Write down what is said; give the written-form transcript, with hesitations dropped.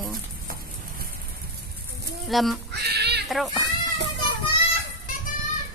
Lem terus.